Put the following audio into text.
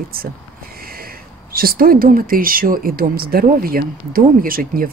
Шестой дом – это еще и дом здоровья, дом ежедневного.